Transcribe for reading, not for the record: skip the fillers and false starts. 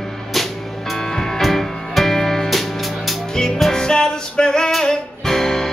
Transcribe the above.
Keep me satisfied.